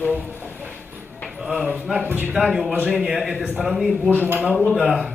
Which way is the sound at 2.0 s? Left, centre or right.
Right.